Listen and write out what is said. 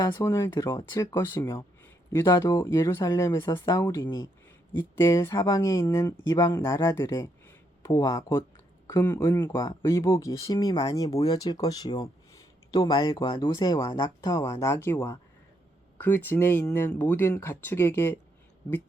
손을 들어 칠 것이며 유다도 예루살렘에서 싸우리니 이때에 사방에 있는 이방 나라들의 보화 곧 금, 은과 의복이 심히 많이 모여질 것이요 또 말과 노새와 낙타와 나귀와 그 진에 있는 모든 가축에게.